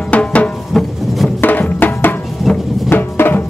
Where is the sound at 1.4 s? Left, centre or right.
Left.